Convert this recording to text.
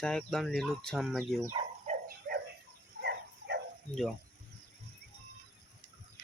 એકદમ લીલું છમ જેવું. જો.